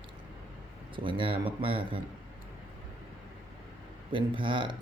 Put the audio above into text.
สวยงามมากๆครับ เป็นพระ